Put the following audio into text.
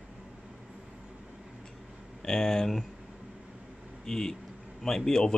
And it might be over.